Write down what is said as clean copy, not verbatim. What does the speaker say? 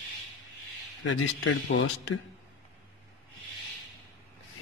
Registered post.